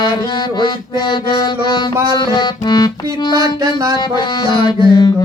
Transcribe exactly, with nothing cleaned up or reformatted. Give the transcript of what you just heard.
নারী হইতে গেল মালিক, পিতা কেনা কইয়া গেল।